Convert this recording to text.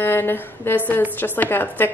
And this is just like a thick